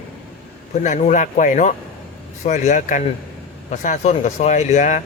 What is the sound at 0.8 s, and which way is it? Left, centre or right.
Speech, left.